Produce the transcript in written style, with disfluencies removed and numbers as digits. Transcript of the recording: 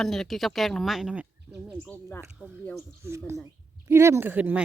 อันนี้กินกับแกงหน่อไม้นะแม่ จงเมี่ยงกงละกงเดียวก็กินปานใด นี่เด้มันก็ขึ้นใหม่